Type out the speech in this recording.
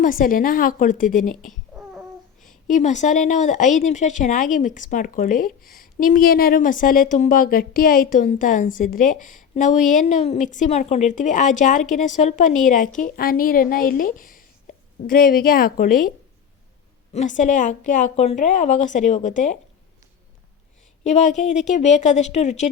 ಮಸಾಲೆನ ಹಾಕ್ಕೊಳ್ತಿದ್ದೀನಿ. ಈ ಮಸಾಲೆನ ಒಂದು 5 ನಿಮಿಷ ಚೆನ್ನಾಗಿ ಮಿಕ್ಸ್ ಮಾಡ್ಕೊಳ್ಳಿ. ನಿಮಗೇನಾದ್ರು ಮಸಾಲೆ ತುಂಬ ಗಟ್ಟಿ ಆಯಿತು ಅಂತ ಅನಿಸಿದರೆ, ನಾವು ಏನು ಮಿಕ್ಸಿ ಮಾಡ್ಕೊಂಡಿರ್ತೀವಿ ಆ ಜಾರ್ಗೆ ಸ್ವಲ್ಪ ನೀರು ಹಾಕಿ ಆ ನೀರನ್ನು ಇಲ್ಲಿ ಗ್ರೇವಿಗೆ ಹಾಕ್ಕೊಳ್ಳಿ. ಮಸಾಲೆ ಹಾಕ್ಕೊಂಡ್ರೆ ಆವಾಗ ಸರಿ ಹೋಗುತ್ತೆ. ಇವಾಗ ಇದಕ್ಕೆ ಬೇಕಾದಷ್ಟು ರುಚಿ.